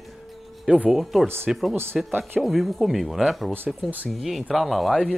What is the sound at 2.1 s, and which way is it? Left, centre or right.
Speech, right.